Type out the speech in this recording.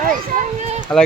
అలాగే.